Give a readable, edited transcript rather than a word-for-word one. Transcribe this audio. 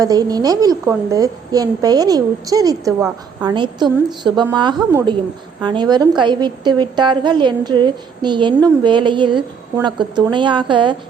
அதை நினைவில் கொண்டு என் பெயரை உச்சரித்து வா. அனைத்தும் சுபமாக முடியும். அனைவரும் கைவிட்டு விட்டார்கள் என்று நீ எண்ணும் வேளையில் உனக்கு துணையாக.